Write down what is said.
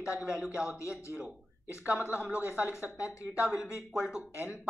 Theta की value क्या होती है, जीरो। इसका मतलब हम लोग ऐसा लिख सकते हैं, theta will be equal to n।